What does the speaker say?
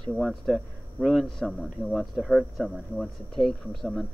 Who wants to ruin someone, who wants to hurt someone, who wants to take from someone.